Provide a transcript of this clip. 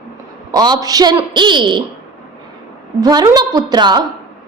Option A Varunaputra.